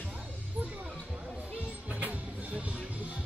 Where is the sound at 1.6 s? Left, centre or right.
Right.